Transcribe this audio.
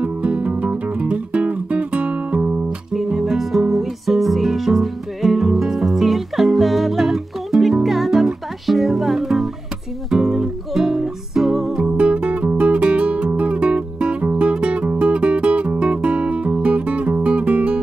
Tiene versos muy sencillos, pero no es fácil cantarla, complicada pa' llevarla, si no es con el corazón.